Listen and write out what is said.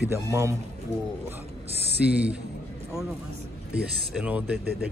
The mom will see all of us. Yes, you know, the